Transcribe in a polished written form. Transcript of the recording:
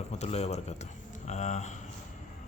রহমতুল্লাহ বারকাত।